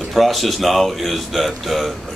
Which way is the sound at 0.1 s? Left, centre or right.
Centre.